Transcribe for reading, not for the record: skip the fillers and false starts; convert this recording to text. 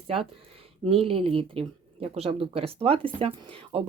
Мл. Як вже буду користуватися,